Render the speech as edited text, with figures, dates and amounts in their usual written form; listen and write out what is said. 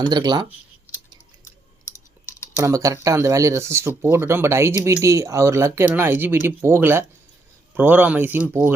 வந்திருக்கலாம். இப்போ நம்ம கரெக்டாக அந்த வேல்யூ ரெசிஸ்டர் போட்டுட்டோம். But IGBT our luck என்னென்னா ஐஜிபிடி போகலை, ப்ரோராம் ஐசியும் போகலை.